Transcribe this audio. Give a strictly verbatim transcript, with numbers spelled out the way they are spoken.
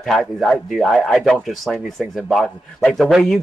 Pack these. I dude, I, I don't just slam these things in boxes. Like the way you